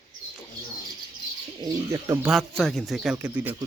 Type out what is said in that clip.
এই যে একটা বাচ্চা কিনছে কালকে দুইটা।